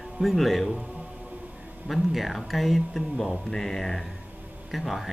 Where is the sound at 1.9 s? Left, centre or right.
Centre.